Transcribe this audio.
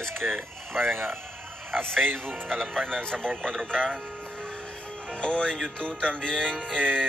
Es que vayan a Facebook, a la página del Sabor 4K, o en YouTube también.